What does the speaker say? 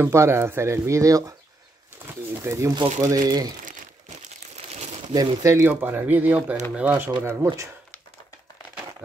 Para hacer el vídeo y pedí un poco de micelio para el vídeo, pero me va a sobrar mucho.